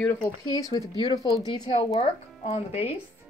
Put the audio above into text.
Beautiful piece with beautiful detail work on the base.